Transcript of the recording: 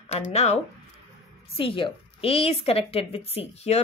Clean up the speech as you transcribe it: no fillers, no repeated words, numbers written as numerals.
And now see here, A is connected with C. Here